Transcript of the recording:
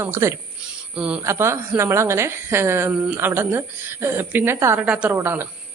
നമുക്ക് തരും. അപ്പോൾ നമ്മളങ്ങനെ അവിടെ നിന്ന് പിന്നെ ടാറിടാത്ത റോഡാണ്.